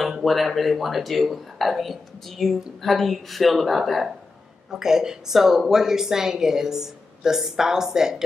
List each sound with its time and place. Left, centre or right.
0.2 s a woman's voice: centre